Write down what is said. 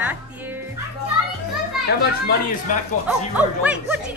Matthew. How much money has Matt got? $0. Oh, wait, what did you